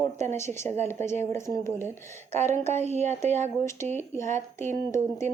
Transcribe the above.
त्यांना शिक्षा झाली पाहिजे, एवढंच मी बोलेन. कारण का ही आता ह्या गोष्टी ह्या 2-3.